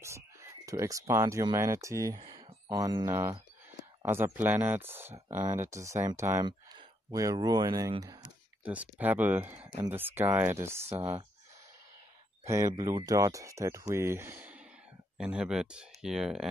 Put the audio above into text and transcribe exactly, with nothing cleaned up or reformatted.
To expand humanity on uh, other planets, and at the same time we are ruining this pebble in the sky, this uh, pale blue dot that we inhabit here.